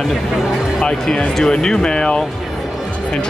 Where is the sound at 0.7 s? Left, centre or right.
Centre.